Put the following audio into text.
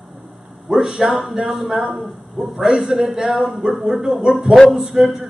We're shouting down the mountain. We're praising it down. We're quoting scripture.